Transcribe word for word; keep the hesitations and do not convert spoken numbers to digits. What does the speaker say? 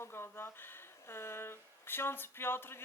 Pogoda. Ksiądz Piotr.